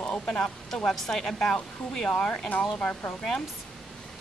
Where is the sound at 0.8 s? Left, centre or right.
Centre.